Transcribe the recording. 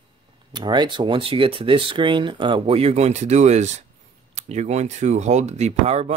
Alright, so once you get to this screen, what you're going to do is you're going to hold the power button.